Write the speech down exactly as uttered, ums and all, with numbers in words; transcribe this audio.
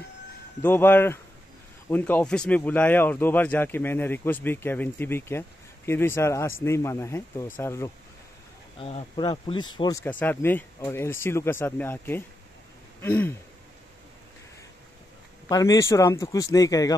दो बार उनका ऑफिस में बुलाया और दो बार जाके मैंने रिक्वेस्ट भी किया, विनती भी किया, फिर भी सर आज नहीं माना है। तो सर लोग पूरा पुलिस फोर्स का साथ में और एलसी लोग का साथ में आके, परमेश्वर हम तो कुछ नहीं कहेगा।